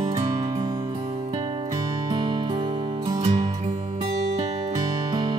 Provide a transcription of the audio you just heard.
(no speech)